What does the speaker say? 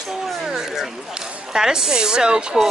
That is so cool.